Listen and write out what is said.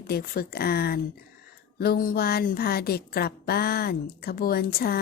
ด็กๆฝึกอ่าน ลุงวันพาเด็กกลับบ้าน ขบวนช้